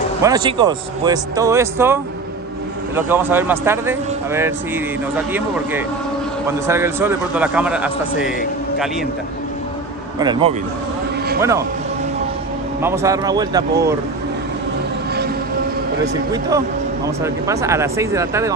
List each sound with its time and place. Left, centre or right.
0.2 s speech: centre
3.0 s a man's voice: centre
10.1 s speech: centre
12.8 s speech: centre
17.2 s speech: centre